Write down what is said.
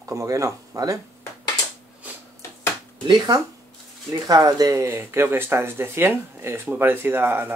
Como que no, ¿vale? Lija de, creo que esta es de 100, es muy parecida a